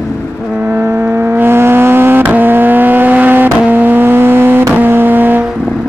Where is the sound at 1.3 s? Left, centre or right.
Right.